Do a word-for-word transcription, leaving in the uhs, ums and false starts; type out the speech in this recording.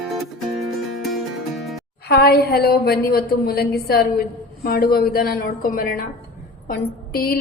Hi, hello, ಬನ್ನಿ ಇವತ್ತು ಮೂಲಂಗಿ ಸಾರು ಮಾಡುವ ವಿಧಾನ ನೋಡ್ಕೊಂಬರೋಣ. ಒಂದು ಟೀ.